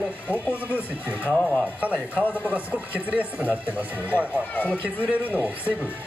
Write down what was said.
大河津分水っていう川はかなり川底がすごく削れやすくなってますので、その削れるのを防ぐ。